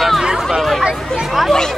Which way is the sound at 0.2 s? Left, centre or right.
Centre.